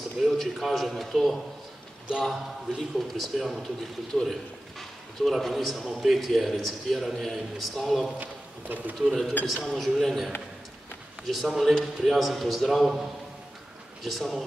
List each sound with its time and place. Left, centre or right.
0.2 s a man's voice: centre
8.2 s speech: right
9.5 s a man's voice: centre
14.0 s a man's voice: centre